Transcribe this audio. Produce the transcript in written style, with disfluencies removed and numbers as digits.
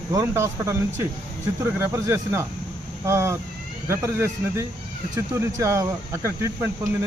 Government hospital నుంచి చిత్తూరుకు refer చేసినది. చిత్తూరు నుంచి అక్కడ ట్రీట్మెంట్ పొందిన.